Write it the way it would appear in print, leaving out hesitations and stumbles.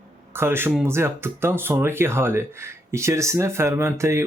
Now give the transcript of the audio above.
Karışımımızı yaptıktan sonraki hali. İçerisine fermente